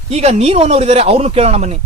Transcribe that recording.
ಈಗ ನೀನು ಅನ್ನೋರಿದ್ದಾರೆ, ಅವ್ರನ್ನು ಕೇಳೋಣ ಬನ್ನಿ.